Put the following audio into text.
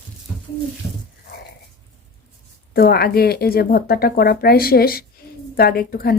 তো আগে এই যে ভর্তাটা করা প্রায় শেষ, তো আগে একটুখানি।